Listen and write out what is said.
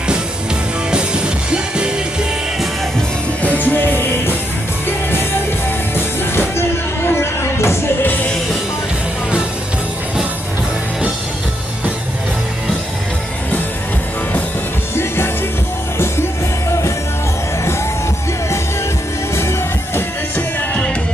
Like you see, I a dream. Get it, nothing all around the same. You got your voice, you got it all. You got the.